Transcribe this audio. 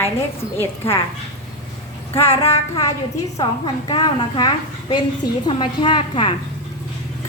ายเลข 11 ค่ะ ค่ะราคาอยู่ที่ 2,900 นะคะ เป็นสีธรรมชาติค่ะ